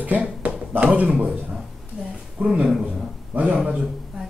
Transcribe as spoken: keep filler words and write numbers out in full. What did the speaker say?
이렇게 나눠주는 거잖아. 네. 그럼 되는 거잖아. 맞아, 안 맞아? 맞.